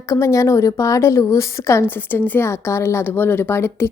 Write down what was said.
ആക്കുമ്പോൾ ഞാൻ ഒരുപാട് ലൂസ് കൺസിസ്റ്റൻസി ആക്കാറില്ല, അതുപോലെ ഒരുപാട് തിക്ക്.